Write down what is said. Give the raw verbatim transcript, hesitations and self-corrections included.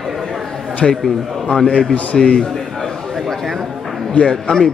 Taping on A B C. Like what channel? Yeah, I mean.